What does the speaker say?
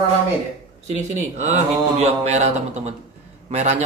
Rame dia. Sini sini. Ah, itu dia merah teman-teman. Merahnya.